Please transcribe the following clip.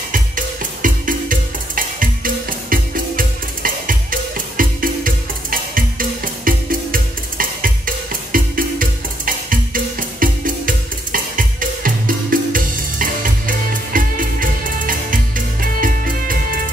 (no speech)